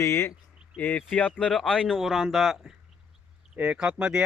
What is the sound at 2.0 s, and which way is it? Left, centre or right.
Speech, centre.